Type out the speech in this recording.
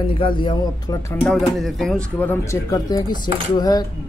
निकाल दिया हूँ। अब थोड़ा ठंडा हो जाने देते हैं, उसके बाद हम चेक करते हैं कि सेट जो है।